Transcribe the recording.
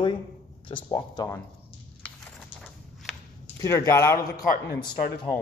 Just walked on. Peter got out of the cart and started home.